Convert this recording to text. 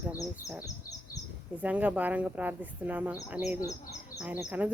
గమనిస్తాడు. నిజంగా భారంగా ప్రార్థిస్తున్నామా అనేది ఆయన.